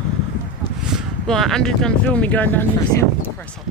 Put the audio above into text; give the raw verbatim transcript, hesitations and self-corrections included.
Right, Andrew's gonna film me going down this hill. Press up.